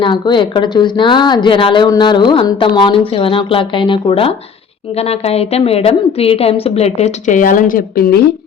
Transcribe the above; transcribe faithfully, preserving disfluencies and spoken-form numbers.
నాకు ఎక్కడ చూసినా జనాలే ఉన్నారు, అంత morning seven ఓ clock అయినా కూడా. ఇంకా నాకైతే madam three times blood test చేయాలని చెప్పింది.